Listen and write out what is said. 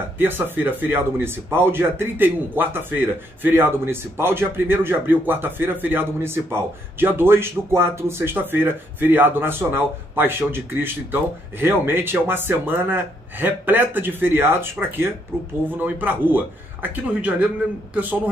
Terça-feira, feriado municipal. Dia 31, quarta-feira, feriado municipal. Dia 1º de abril, quarta-feira, feriado municipal. Dia 2 do 4, sexta-feira, feriado nacional, Paixão de Cristo. Então, realmente é uma semana repleta de feriados. Para quê? Para o povo não ir para a rua. Aqui no Rio de Janeiro, o pessoal não